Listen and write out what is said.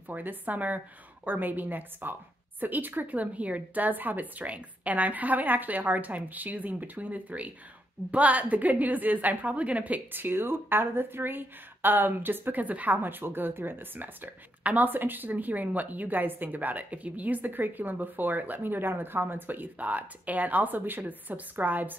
For this summer or maybe next fall. So each curriculum here does have its strengths, and I'm having actually a hard time choosing between the three. But the good news is I'm probably going to pick two out of the three, just because of how much we'll go through in the semester. I'm also interested in hearing what you guys think about it. If you've used the curriculum before, let me know down in the comments what you thought. And also be sure to subscribe.